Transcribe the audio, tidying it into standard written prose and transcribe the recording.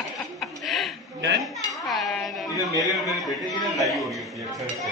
Done. इधर मेरे और मेरे बेटे की ना लड़ाई हो रही होती है अक्सर।